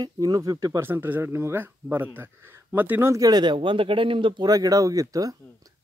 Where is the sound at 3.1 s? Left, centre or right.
Right.